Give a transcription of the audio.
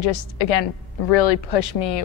Just, again, really pushed me.